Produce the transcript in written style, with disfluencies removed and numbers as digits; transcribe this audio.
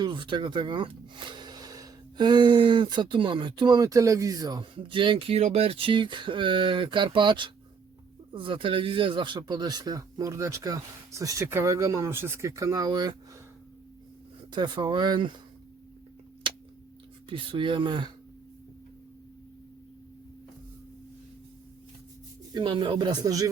Tego. Co tu mamy? Tu mamy telewizor. Dzięki, Robercik, Karpacz za telewizję. Zawsze podeślę mordeczka. Coś ciekawego. Mamy wszystkie kanały. TVN. Wpisujemy. I mamy obraz na żywo.